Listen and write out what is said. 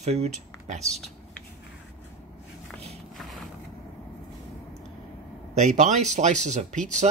Food best. They buy slices of pizza.